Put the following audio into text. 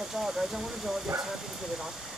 A dog. I don't want a dog that's happy to get it off.